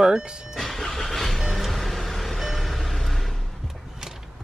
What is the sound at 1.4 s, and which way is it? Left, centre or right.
Music, centre.